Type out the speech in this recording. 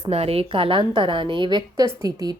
असणारे कालांतराने व्यक्त स्थितीत.